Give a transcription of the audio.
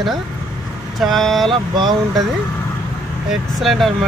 చాలా బాగుంటుంది, ఎక్సలెంట్ అనమాట.